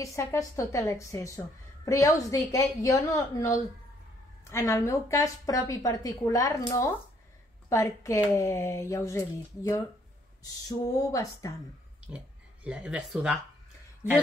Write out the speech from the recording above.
Sacas tot el exceso. Però ja us dic, eh, jo no, en el meu cas propi particular no, perquè ja us he dit, jo suo bastant. De sudar.